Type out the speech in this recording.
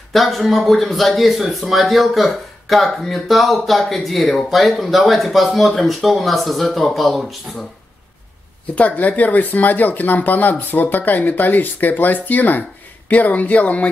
Также мы будем задействовать в самоделках как металл, так и дерево. Поэтому давайте посмотрим, что у нас из этого получится. Итак, для первой самоделки нам понадобится вот такая металлическая пластина. Первым делом мы